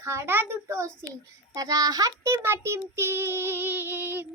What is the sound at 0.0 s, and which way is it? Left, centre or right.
Speech, right.